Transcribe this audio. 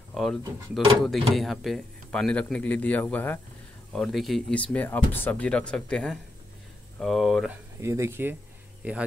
और दोस्तों देखिए यहाँ पे पानी रखने के लिए दिया हुआ है। और देखिए इसमें आप सब्जी रख सकते हैं। और ये देखिए यहाँ।